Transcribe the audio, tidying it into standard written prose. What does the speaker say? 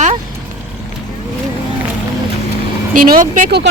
ನೀನು ಹೋಗ್ಬೇಕು.